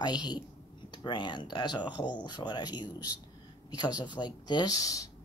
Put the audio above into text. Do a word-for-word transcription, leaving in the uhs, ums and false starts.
I hate the brand as a whole for what I've used because of like this.